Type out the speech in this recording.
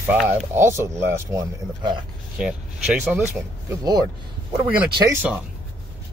5, also the last one in the pack. Can't chase on this one. Good Lord. What are we going to chase on?